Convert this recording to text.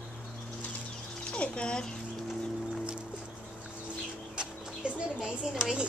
Hey, bud. Isn't it amazing the way he